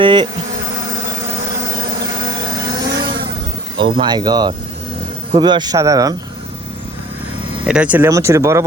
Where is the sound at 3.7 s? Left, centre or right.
Centre.